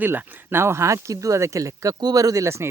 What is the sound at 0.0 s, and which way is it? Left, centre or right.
Speech, right.